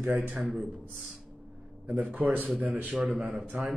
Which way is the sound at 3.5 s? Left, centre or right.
Right.